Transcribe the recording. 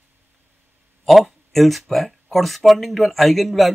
of L square corresponding to an eigenvalue